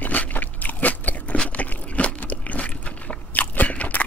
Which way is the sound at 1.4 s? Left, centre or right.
Left.